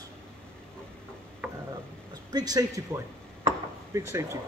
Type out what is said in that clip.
A big safety point. Big safety point.